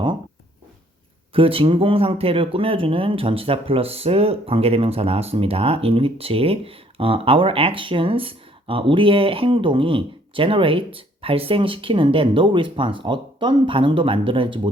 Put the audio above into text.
그 진공 상태를 꾸며주는 전치사 플러스 관계대명사 나왔습니다. In which our actions, 우리의 행동이 generate, 발생시키는데 no response, 어떤 반응도 만들어내지.